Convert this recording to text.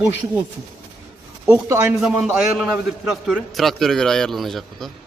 Boşluk olsun. Ok da aynı zamanda ayarlanabilir traktöre. Traktöre göre ayarlanacak bu da.